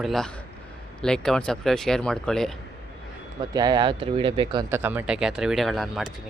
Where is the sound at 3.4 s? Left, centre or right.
Centre.